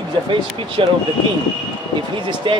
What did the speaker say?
The face feature of the king. If he's standing.